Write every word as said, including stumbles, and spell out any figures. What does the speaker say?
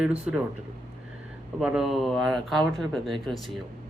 ఏడుస్తూనే ఉంటారు. మనం కావాలని పెద్ద ఎంకరేజ్ చేయం.